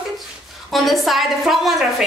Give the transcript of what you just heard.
On the side, the front ones are fake.